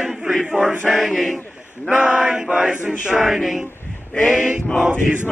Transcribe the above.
Preforms hanging, 9 bison shining, 8 Maltese.